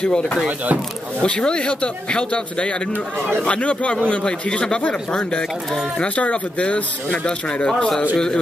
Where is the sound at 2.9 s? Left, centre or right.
Right.